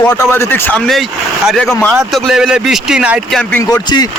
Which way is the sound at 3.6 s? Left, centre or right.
Left.